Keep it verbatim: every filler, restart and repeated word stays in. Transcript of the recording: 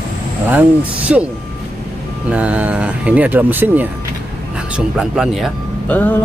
Langsung. Nah, ini adalah mesinnya. Langsung pelan-pelan ya.